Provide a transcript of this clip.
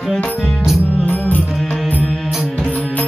कति धाए।